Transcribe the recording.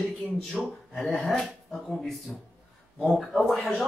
اللي كينتجوا على هاد la combustion. Donc أول حاجة.